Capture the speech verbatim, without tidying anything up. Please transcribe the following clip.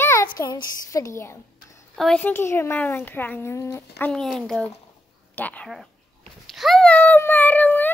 Yeah, let's get into this video. Oh, I think I hear Madeline crying. I'm, I'm gonna go get her. Hello, Madeline.